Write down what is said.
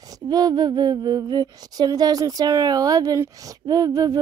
Boo boo boo boo boo. 7,711. Boo boo boo.